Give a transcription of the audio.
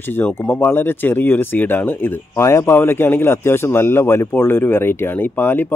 നോക്കുമ്പോൾ വളരെ ചെറിയൊരു സീഡാണ് ഇത്. മായാപ്പാവലൊക്കെ ആണെങ്കിൽ അത്യാവശ്യം നല്ല വലുപ്പമുള്ള ഒരു വെറൈറ്റിയാണ്. ഈ പാലി.